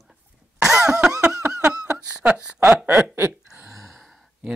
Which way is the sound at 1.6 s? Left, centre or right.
Centre.